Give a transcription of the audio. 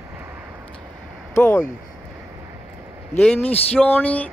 Poi le emissioni.